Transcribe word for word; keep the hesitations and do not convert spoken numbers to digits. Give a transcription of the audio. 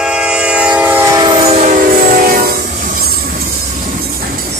(no speech)